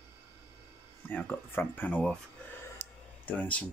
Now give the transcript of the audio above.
Now I've got the front panel off, doing some